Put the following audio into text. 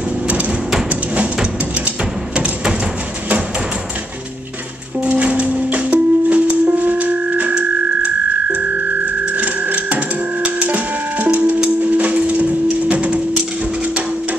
(no speech)